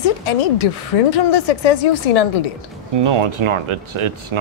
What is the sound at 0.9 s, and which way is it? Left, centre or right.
A woman's voice, left.